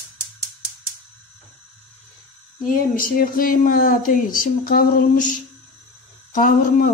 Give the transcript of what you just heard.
Niye bir şey kıyma değil. Şimdi kavrulmuş kavurma.